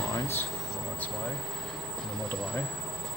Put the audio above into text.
1, Nummer 2, Nummer 3.